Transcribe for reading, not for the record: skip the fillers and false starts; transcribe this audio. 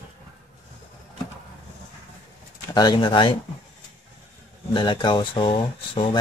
Ở đây chúng ta thấy đây là câu số.